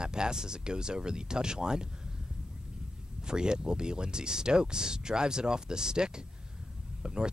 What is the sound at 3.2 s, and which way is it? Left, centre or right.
Speech, right.